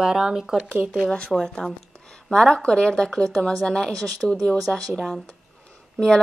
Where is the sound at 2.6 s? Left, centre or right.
Centre.